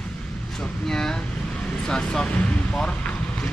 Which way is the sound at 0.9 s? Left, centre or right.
Centre.